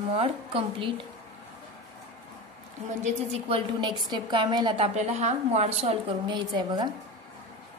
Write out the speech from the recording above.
Mod complete म्हणजेच is equal to next step काय मिळेल? आता आपल्याला हा मॉड सॉल्व करून घ्यायचा आहे बघा.